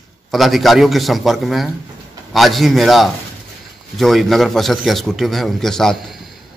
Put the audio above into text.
पदाधिकारियों के संपर्क में है। आज ही मेरा जो नगर परिषद के एग्जीक्यूटिव है उनके साथ।